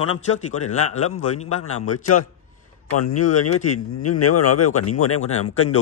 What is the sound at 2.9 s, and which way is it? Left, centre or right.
Speech, left.